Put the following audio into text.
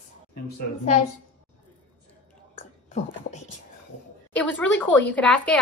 Him says, Good boy. It was really cool. You could ask AI.